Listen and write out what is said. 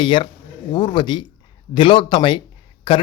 Urvathi, Tilottama,